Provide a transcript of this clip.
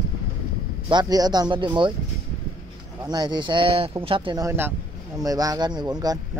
Bát đĩa toàn bát đĩa mới. Con này thì xe khung sắt thì nó hơi nặng, 13 cân, 14 cân.